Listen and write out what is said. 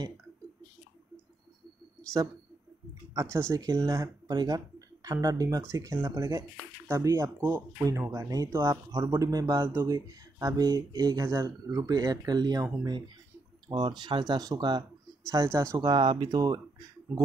सब अच्छा से खेलना पड़ेगा, ठंडा दिमाग से खेलना पड़ेगा, तभी आपको विन होगा। नहीं तो आप हड़बड़ी में बाल दोगे। अभी 1000 रुपये ऐड कर लिया हूँ मैं, और 450 का अभी तो।